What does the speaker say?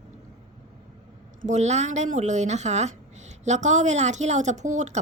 บนล่างได้หมดเลยนะคะ แล้วก็เวลาที่เราจะพูดกับ